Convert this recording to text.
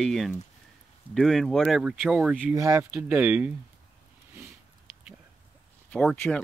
And doing whatever chores you have to do. Fortunately,